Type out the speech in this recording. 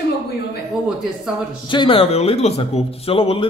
Mogu i ove. Ovo ti je savršeno. Če imaju ove u Lidlu za kupiti? Će li ovo u